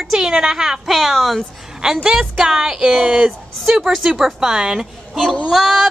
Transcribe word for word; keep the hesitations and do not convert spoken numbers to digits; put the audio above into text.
thirteen and a half pounds. And this guy is super, super fun. He loves